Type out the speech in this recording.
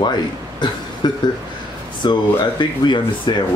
White. So I think we understand.